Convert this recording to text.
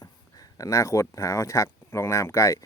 อนาคตหาเฮาชักร่องน้ำใกล้